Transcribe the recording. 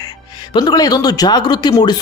ಬಂಧುಗಳೇ, ಇದೊಂದು ಜಾಗೃತಿ ಮೂಡಿಸುವ.